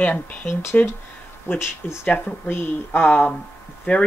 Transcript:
Hand painted, which is definitely very